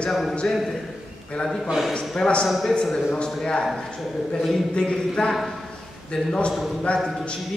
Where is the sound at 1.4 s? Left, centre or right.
Centre.